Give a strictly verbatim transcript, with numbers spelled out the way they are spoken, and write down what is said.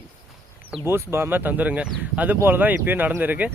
Boost பாமை தந்துருங்க. அது போல தான் இப்பயும் நடந்திருக்கு.